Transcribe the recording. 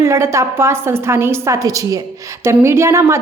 લડત આપવા સંસ્થાની સાથે છીએ તેમ મીડિયાના.